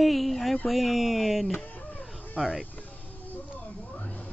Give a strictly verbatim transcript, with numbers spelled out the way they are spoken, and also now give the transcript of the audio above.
I win! Alright.